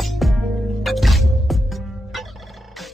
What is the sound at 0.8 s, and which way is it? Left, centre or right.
Gobble, centre.